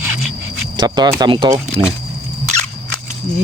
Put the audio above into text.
สับต่อสับมันเก่านี่